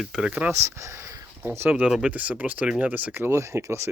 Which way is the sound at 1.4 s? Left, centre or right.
Right.